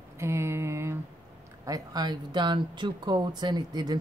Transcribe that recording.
I've done two coats and it didn't